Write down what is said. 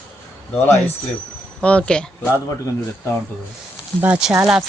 డోలా ice cream. Cloth పట్టుకుని చూడు, ఎట్లా ఉంటుంది. బా, చాలా.